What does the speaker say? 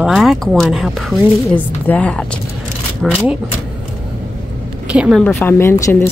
Black one. How pretty is that? Right? Can't remember if I mentioned this.